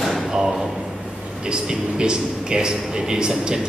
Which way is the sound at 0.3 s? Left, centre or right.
Centre.